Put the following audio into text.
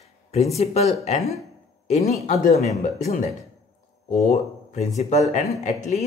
Principal and any other member, isn't that? Or principal and at least